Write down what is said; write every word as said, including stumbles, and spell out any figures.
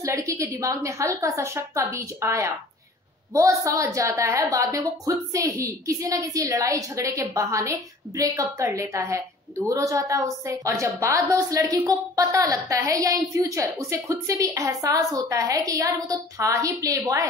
लड़की के दिमाग में हल्का सा शक का बीज आया, वो समझ जाता है। बाद में वो खुद से ही किसी ना किसी लड़ाई झगड़े के बहाने ब्रेकअप कर लेता है, दूर हो जाता है उससे। और जब बाद में उस लड़की को पता लगता है या इन फ्यूचर उसे खुद से भी एहसास होता है कि यार वो तो था ही प्ले बॉय।